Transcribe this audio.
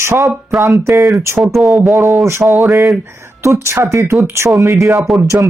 সব প্রান্তের ছোট বড় শহরের তুচ্ছাতি তুচ্ছ মিডিয়া পর্যন্ত।